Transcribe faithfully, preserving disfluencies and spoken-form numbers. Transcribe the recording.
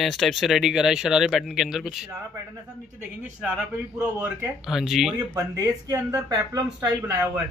इस टाइप से रेडी करा है शरारे पैटर्न के अंदर कुछ। शरारा पैटर्न है सर, नीचे देखेंगे शरारा पे भी पूरा वर्क है। हाँ जी। और ये बंदेज के अंदर पेप्लम स्टाइल बनाया हुआ है।